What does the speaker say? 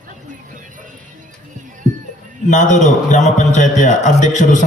ನಾದೂರು ಗ್ರಾಮ ಪಂಚಾಯಿತಿಯ ಅಧ್ಯಕ್ಷರು.